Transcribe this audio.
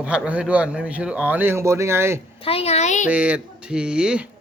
พัดไว้ให้ด้วนไม่มีชื่ออ๋อนี่ข้างบนนี่ไง ใช่ไง เศรษฐี